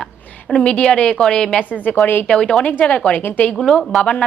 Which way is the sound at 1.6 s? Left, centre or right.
Left.